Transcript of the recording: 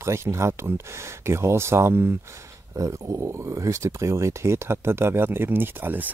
Sprechen hat und Gehorsam höchste Priorität hat, da werden eben nicht alle